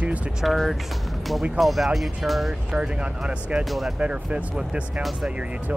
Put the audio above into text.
Choose to charge what we call value charge, charging on a schedule that better fits with discounts that your utility.